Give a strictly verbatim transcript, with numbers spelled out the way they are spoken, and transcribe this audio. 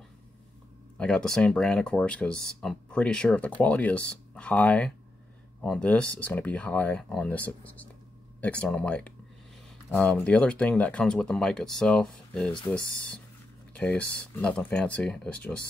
I got the same brand, of course, 'cause I'm pretty sure if the quality is high on this, it's gonna be high on this ex- external mic. Um, the other thing that comes with the mic itself is this case. Nothing fancy. It's just